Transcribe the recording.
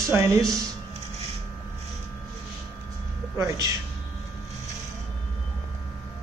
Sign is right.